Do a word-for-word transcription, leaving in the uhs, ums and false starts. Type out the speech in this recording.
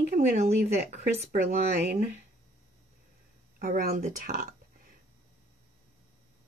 I think I'm going to leave that crisper line around the top.